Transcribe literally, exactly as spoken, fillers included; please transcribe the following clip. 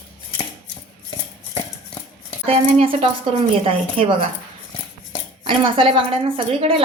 आता यांना मी असं टॉस करून घेत आहे, हे बघा. आणि मसाले बांगड्यांना सगळीकडे.